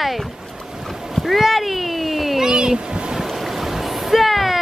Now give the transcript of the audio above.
Ready, set.